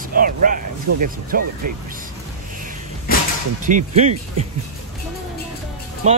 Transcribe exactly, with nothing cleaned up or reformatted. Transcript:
All right, let's go get some toilet papers. Some T P.